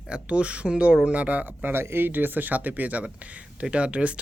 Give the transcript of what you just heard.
এত সুন্দর ওড়নাটা আপনারা এই ড্রেসের সাথে পেয়ে যাবেন। তো এটা ড্রেসটা।